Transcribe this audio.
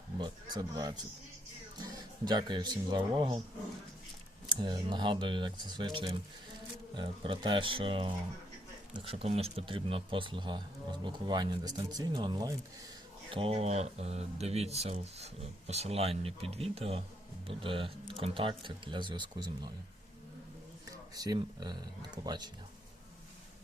Або C20. Дякую всім за увагу. Нагадую, як зазвичай, про те, що якщо комусь потрібна послуга розблокування дистанційно онлайн, то дивіться в посиланні під відео, буде контакти для зв'язку зі мною. Всім до побачення.